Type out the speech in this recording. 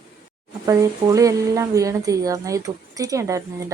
അപ്പോൾ ഈ പുളിയെല്ലാം വീണ് തീർന്ന്. ഇതൊത്തിരി ഉണ്ടായിരുന്നു ഇതിന്റെ.